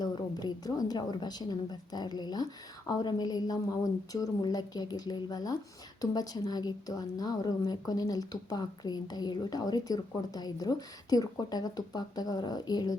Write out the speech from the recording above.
ಒಬ್ಬರಿದ್ರು, ಅಂದರೆ ಅವ್ರ ಭಾಷೆ ನನಗೆ ಬರ್ತಾ ಇರಲಿಲ್ಲ. ಅವರ ಮೇಲೆ ಇಲ್ಲಮ್ಮ ಒಂಚೂರು ಮುಳ್ಳಕ್ಕಿ ಆಗಿರಲಿಲ್ವಲ್ಲ, ತುಂಬ ಚೆನ್ನಾಗಿತ್ತು ಅನ್ನ, ಅವರು ಕೊನೆಯಲ್ಲಿ ತುಪ್ಪ ಹಾಕಿರಿ ಅಂತ ಹೇಳ್ಬಿಟ್ಟು ಅವರೇ ತಿರುಗ್ಕೊಡ್ತಾಯಿದ್ರು. ತಿರುಗ್ಕೊಟ್ಟಾಗ ತುಪ್ಪ ಹಾಕಿದಾಗ ಅವರು ಹೇಳಿದ್ರು.